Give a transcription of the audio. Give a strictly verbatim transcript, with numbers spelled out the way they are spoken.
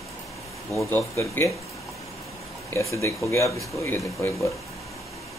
मोज ऑफ करके कैसे देखोगे आप इसको, ये देखो एक बार।